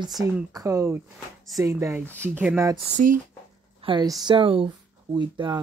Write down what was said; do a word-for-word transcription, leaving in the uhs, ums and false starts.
Code saying that she cannot see herself without.